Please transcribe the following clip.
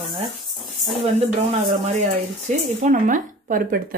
அது வந்து ப்ரௌன் ஆகிற மாதிரி ஆயிடுச்சு. இப்போ நம்ம பருப்பு எடுத்து.